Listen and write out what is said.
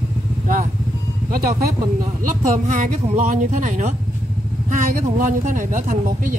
Rồi, nó cho phép mình lắp thêm hai cái thùng loa như thế này nữa, hai cái thùng loa như thế này để thành một cái.